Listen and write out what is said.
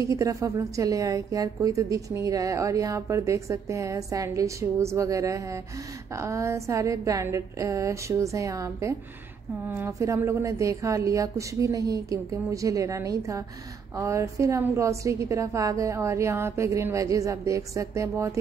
की तरफ हम लोग चले आए कि यार कोई तो दिख नहीं रहा है। और यहाँ पर देख सकते हैं सैंडल शूज़ वगैरह हैं, सारे ब्रांडेड शूज़ हैं यहाँ पे। फिर हम लोगों ने देखा, लिया कुछ भी नहीं क्योंकि मुझे लेना नहीं था। और फिर हम ग्रॉसरी की तरफ आ गए और यहाँ पे ग्रीन वेजेस आप देख सकते हैं, बहुत ही।